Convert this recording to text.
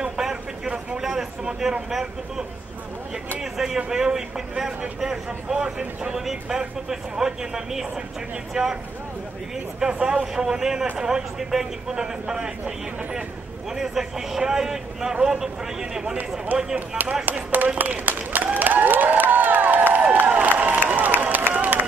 В Беркуті розмовляли з командиром Беркуту, який заявив і підтвердив те, що кожен чоловік Беркуту сьогодні на місці в Чернівцях. І він сказав, що вони на сьогоднішній день нікуди не збираються їхати. Вони захищають народ України, вони сьогодні на нашій стороні.